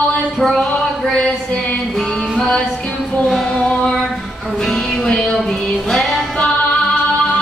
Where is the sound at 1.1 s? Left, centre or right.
Centre.